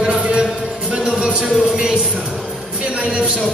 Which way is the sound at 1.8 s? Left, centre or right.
Centre.